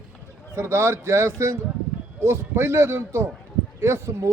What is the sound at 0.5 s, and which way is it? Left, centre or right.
Speech, right.